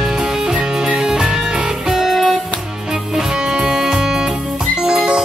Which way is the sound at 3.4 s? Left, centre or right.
Right.